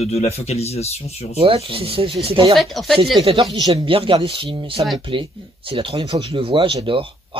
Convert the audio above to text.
la focalisation sur. Ouais, c'est-à-dire, c'est le spectateur qui dit j'aime bien regarder ce film, ça me plaît. C'est la troisième fois que je le vois, j'adore.